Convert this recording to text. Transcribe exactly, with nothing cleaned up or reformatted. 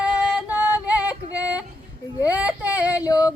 На век век, люб.